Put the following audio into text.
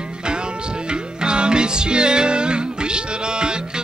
Mountains. I miss you. Wish that I could.